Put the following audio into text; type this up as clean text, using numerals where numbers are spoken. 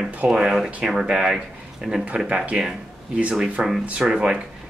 And pull it out of the camera bag and then put it back in easily from sort of like